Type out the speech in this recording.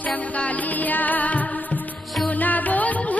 শ্যাম কালিয়া সোনা বন্ধু।